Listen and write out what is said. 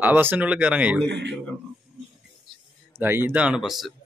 ആ ബസ്സിനുള്ളിൽ കയറാൻ കഴിയും. ഇതാണ് ബസ്.